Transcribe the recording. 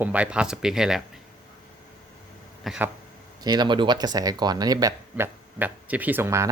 ผมบายพาสสปริงให้แล้ว นะครับ ทีนี้เรามาดูวัดกระแสก่อนอันนี้แบตที่พี่ส่งมานะ